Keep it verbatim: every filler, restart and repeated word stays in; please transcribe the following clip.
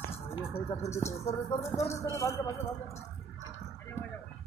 ये सही था, फिर भी तोड़ दे तोड़ दे तोड़ दे तोड़ दे, भाग जा भाग जा भाग जा।